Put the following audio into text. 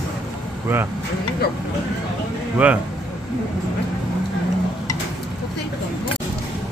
왜? 왜?